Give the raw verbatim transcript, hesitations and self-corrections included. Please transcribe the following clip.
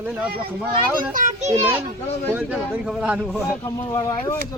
લઈને હવે પેલો ખમણ વાળો આવે ને, એ લઈને સો રૂપિયા બધાને ખવડાવવાનું હોય. ખમણ વાળો આવ્યો હોય.